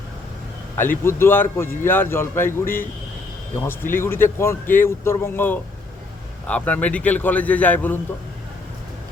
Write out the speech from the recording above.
আলিপুরদুয়ার, কোচবিহার, জলপাইগুড়ি, শিলিগুড়িতে কে উত্তরবঙ্গ আপনার মেডিকেল কলেজে যায় বলুন তো?